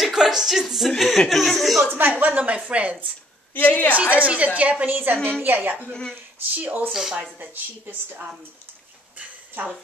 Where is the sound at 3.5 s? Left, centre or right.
Left.